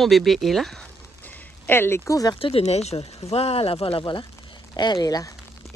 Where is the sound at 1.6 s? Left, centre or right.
Left.